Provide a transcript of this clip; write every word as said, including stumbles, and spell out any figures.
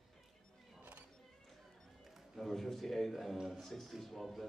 Number fifty-eight and sixty swap.